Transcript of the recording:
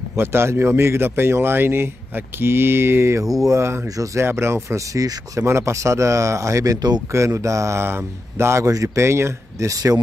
Boa tarde, meu amigo da Penha Online. Aqui, Rua José Abraão Francisco. Semana passada arrebentou o cano da Águas de Penha, desceu.